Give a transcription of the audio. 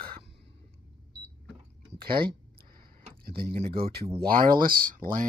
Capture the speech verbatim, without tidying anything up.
Okay, and then you're gonna go to wireless LAN.